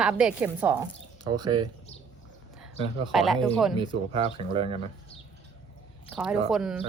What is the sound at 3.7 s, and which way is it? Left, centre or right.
Speech, centre.